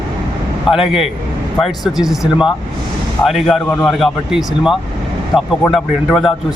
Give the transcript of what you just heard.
అలాగే ఫైట్స్ తీసే సినిమా అలీ గారు ఉన్నారు కాబట్టి ఈ సినిమా తప్పకుండా అప్పుడు ఇంటర్వెల్ దాకా చూసి.